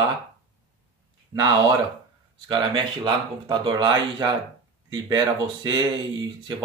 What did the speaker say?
Lá, na hora, os caras mexem lá no computador lá e já libera você e você